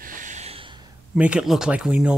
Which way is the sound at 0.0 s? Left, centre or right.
Right.